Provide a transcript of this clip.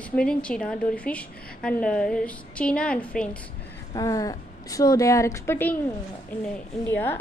It's made in China, Doryfish, and China and France. So they are exporting in India.